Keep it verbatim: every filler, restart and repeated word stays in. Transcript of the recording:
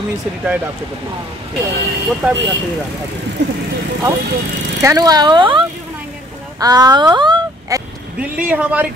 से रिटायर्ड आपके पति। पोता भी आते। आओ जानू, आओ आओ। दिल्ली हमारी।